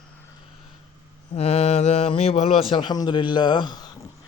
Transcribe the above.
আমিও ভালো আছি আলহামদুলিল্লাহ।